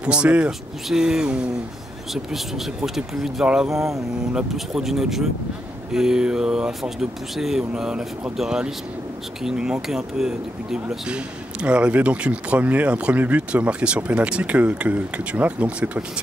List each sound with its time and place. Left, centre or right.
0.0 s speech: centre
2.3 s speech: centre
4.8 s speech: centre; by 16.0 s right